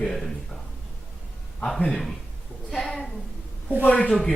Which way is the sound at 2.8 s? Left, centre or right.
Centre.